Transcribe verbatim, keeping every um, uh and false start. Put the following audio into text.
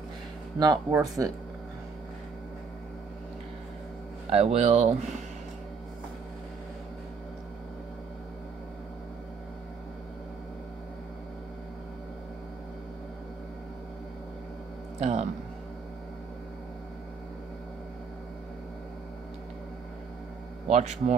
Not worth it. I will um, watch more.